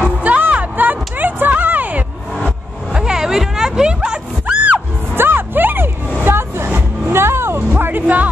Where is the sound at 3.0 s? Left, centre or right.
Centre.